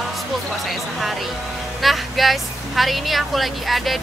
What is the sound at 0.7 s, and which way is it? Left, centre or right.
A woman's voice, centre.